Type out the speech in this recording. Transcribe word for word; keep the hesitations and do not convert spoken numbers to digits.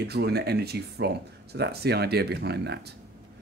You're drawing the energy from. So that's the idea behind that.